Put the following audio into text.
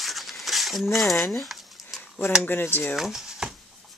And then what I'm going to do